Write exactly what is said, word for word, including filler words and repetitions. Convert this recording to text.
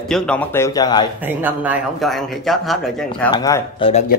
Trước đâu mất tiêu hết trơn rồi. Thì năm nay không cho ăn thì chết hết rồi chứ làm sao. Bạn ơi, từ đợt dịch.